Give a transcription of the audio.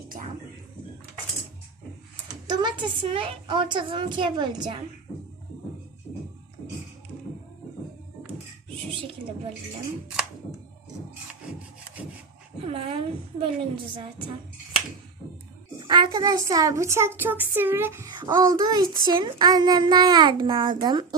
Domatesimi ortadan ikiye böleceğim. Şu şekilde bölelim. Hemen bölündü zaten. Arkadaşlar, bıçak çok sivri olduğu için annemden yardım aldım.